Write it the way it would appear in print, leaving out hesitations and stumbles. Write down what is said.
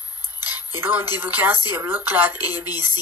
You don't even can say a bloodclaat ABC.